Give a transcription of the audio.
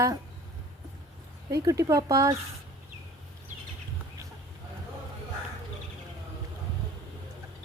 குட்டி பாப்பாஸ்.